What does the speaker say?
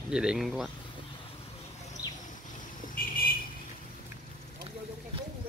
Dây điện các bạn.